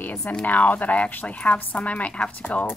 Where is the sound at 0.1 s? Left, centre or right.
Left.